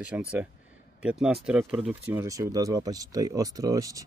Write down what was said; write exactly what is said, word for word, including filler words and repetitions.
tysiące piętnasty rok produkcji, może się uda złapać tutaj ostrość.